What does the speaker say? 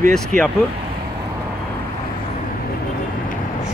Bir eski yapı.